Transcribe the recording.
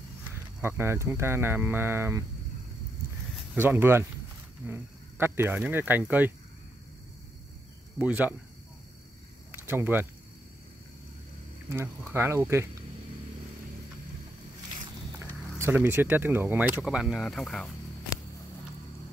Hoặc là chúng ta làm dọn vườn, cắt tỉa những cái cành cây bụi rậm trong vườn, nó khá là ok. Sau đây mình sẽ test tiếng nổ của máy cho các bạn tham khảo.